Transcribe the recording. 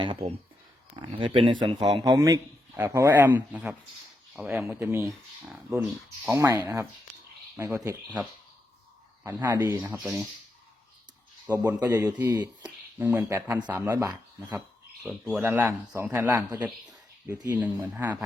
ครับผม นั่นก็เป็นในส่วนของ power mix power amp นะครับ power amp ก็จะมีรุ่นของใหม่นะครับ Microtech นะครับ 1500D นะครับตัวนี้ ตัวบนก็จะอยู่ที่ 18,300 บาทนะครับ ส่วนตัวด้านล่างสองแท่นล่างก็จะอยู่ที่